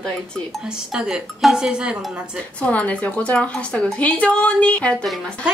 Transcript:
第1位。ハッシュタグ平成最後の夏。そうなんですよ。こちらのハッシュタグ非常に流行っております。